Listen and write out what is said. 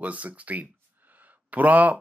Verse 16. புறா.